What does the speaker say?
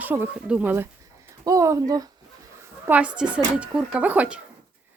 Що ви думали? О, ну, в пасті сидить курка. Виходь.